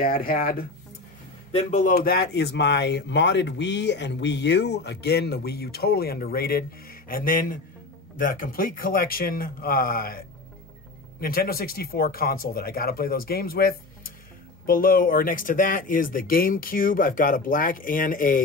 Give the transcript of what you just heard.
Dad had. Then below that is my modded Wii and Wii U. Again, the Wii U totally underrated. And then the complete collection Nintendo 64 console that I gotta play those games with. Below or next to that is the GameCube. I've got a black and a